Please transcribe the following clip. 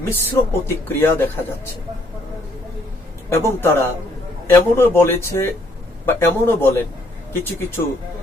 মিশ্র প্রতিক্রিয়া দেখা যাচ্ছে এবং তারা এমনও বলেছে বা এমনও বলেন কিছু কিছু।